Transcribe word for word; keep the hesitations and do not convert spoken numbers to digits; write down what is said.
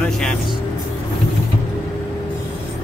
Возвращаемся.